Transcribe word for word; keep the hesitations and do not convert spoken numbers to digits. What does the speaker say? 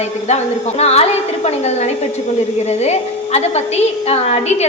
ஆலயத்துக்கு தான் வந்திருக்கோம். ஆனா ஆலய திருப்பணிகள் நடைபெற்று கொண்டிருக்கிறது. அதை பற்றி டீட்டெயில்.